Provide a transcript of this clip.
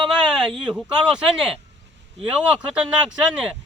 એ હુકારો છે ને એવો ખતરનાક છે ને.